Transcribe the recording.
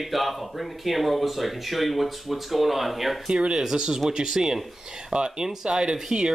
Off. I'll bring the camera over so I can show you what's going on here. Here it is. This is what you're seeing. Inside of here.